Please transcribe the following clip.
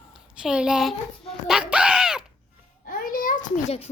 Şöyle. Doktor! Öyle yatmayacaksın.